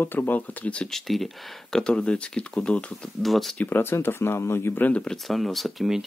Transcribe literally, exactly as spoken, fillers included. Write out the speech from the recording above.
Рыбалка тридцать четыре, который дает скидку до двадцати процентов на многие бренды, представленные в ассортименте.